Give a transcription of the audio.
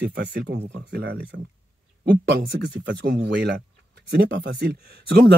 C'est facile comme vous pensez là, les amis. Vous pensez que c'est facile comme vous voyez là. Ce n'est pas facile. C'est comme dans